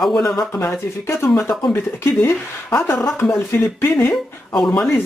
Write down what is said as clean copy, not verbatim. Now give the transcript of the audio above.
أولا رقم هاتفك ثم تقوم بتأكيده. هذا الرقم الفلبيني أو الماليزي.